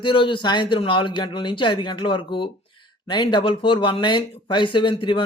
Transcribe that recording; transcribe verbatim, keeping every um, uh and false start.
ప్రతిరోజు సాయంత్రం నాలుగు గంటల నుంచి ఐదు గంటల వరకు nine double four one nine five seven three one.